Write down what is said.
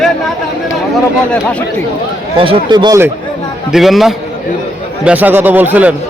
65 বলে, দিবেন না? বেচা কত বলছিলেন?